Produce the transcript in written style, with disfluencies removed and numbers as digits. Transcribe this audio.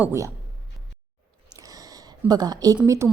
बघूया. बघा, एक मी.